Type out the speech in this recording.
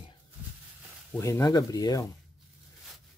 O Renan Gabriel.